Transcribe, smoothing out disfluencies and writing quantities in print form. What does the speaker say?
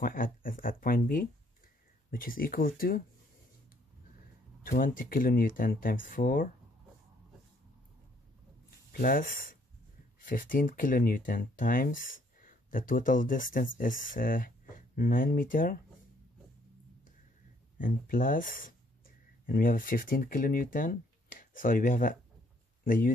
at point B, which is equal to 20 kilonewton times 4 plus 15 kilonewton times the total distance is 9 meter, and plus, and we have a 15 kilonewton, sorry, we have the